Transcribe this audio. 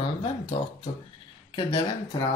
Al 28 che deve entrare.